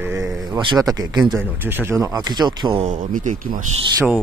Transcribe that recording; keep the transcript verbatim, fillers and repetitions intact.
えー、鷲ヶ岳現在の駐車場の空き状況を見ていきましょう。